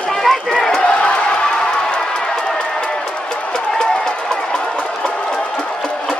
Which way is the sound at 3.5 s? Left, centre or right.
Centre.